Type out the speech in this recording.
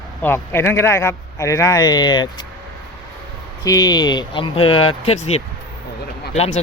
ออกไอ้นั่นก็ได้ครับอะไรนะไอ้ ที่อำเภอเทพสถิต ลำส